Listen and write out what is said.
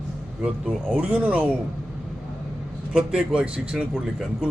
ಇವತ್ತು ಅವ್ರಿಗೂ ನಾವು ಪ್ರತ್ಯೇಕವಾಗಿ ಶಿಕ್ಷಣ ಕೊಡಲಿಕ್ಕೆ ಅನುಕೂಲ.